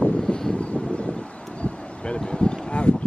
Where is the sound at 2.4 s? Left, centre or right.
Left.